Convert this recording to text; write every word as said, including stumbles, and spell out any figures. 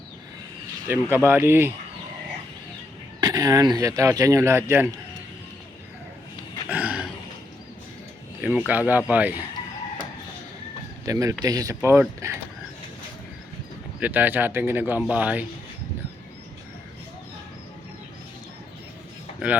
Team Kabady. Ayan, shout out sa inyo lahat dyan. Team Kaagapay. Team L T C Support. Dito tayo sa ating ginagawang bahay. Wala.